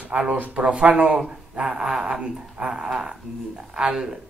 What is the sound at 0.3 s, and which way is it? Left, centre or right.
Speech, right.